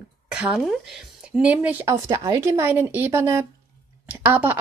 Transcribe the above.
kann, nämlich auf der allgemeinen Ebene, aber